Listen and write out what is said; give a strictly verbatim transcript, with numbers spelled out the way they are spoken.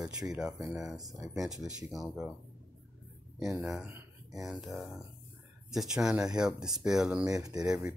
Treat off in there, so eventually she gonna go in there. And uh, just trying to help dispel the myth that every